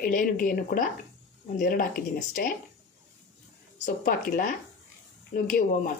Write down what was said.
ಎಳೆ ನುಗ್ಗೆಯನ್ನು ಕೂಡ ಒಂದೆರಡು ಹಾಕಿದ್ದೀನಿ ಅಷ್ಟೇ, ಸೊಪ್ಪು ಹಾಕಿಲ್ಲ, ನುಗ್ಗೆ ಹೂವು ಮಾತ್ರ.